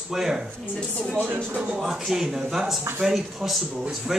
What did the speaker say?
Where? Okay, now that's very possible. It's very